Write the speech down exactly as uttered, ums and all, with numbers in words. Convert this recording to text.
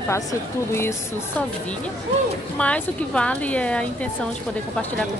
Faço tudo isso sozinha, mas o que vale é a intenção de poder compartilhar com